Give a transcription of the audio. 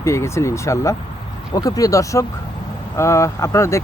পেয়ে গেছেন ইনশাল্লাহ। ওকে প্রিয় দর্শক, আপনারা।